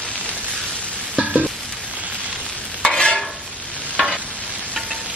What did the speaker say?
(no speech)